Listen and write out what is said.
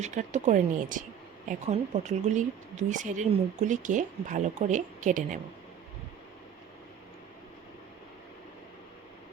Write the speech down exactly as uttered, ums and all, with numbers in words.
পরিষ্কার তো করে নিয়েছি। এখন পটলগুলির দুই সাইডের মুখগুলিকে ভালো করে কেটে নেব।